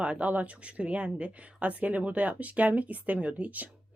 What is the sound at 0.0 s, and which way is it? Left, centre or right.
A woman's voice, right.